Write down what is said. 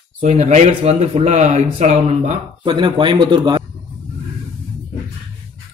So இந்த drivers வந்து ஃபுல்லாக இன்ஸ்டால் ஆகணும் நண்பா. பார்த்தீங்கன்னா கோயம்புத்தூர்.